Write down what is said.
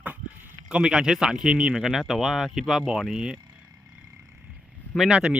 ก็มีการใช้สารเคมีเหมือนกันนะ แต่ว่าคิดว่าบ่อนี้ ไม่น่าจะมี